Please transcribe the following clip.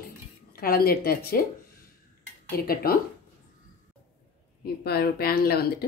கலந்து எடுத்தாச்சு, இருக்கட்டும். இப்போ ஒரு பேனில் வந்துட்டு.